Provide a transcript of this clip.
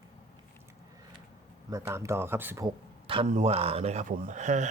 มาตามต่อครับ 16 ธันวานะครับผม